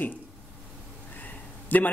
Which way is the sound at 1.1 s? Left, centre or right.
Left.